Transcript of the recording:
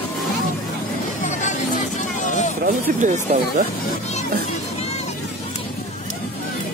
Сразу теплее стало, да?